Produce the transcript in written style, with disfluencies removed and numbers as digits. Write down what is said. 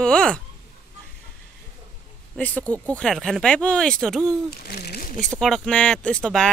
हो। यस्तो कुखुराहरू खानु पाए पो यस्तोहरू, यस्तो कडकनाथ, यस्तो।